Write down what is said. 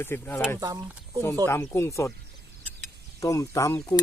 สิทธิ์อะไร ส้มตำกุ้งสด ส้มตำกุ้งสด ต้มตำกุ้ง